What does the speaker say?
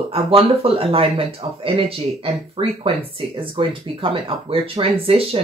A wonderful alignment of energy and frequency is going to be coming up. We're transitioning.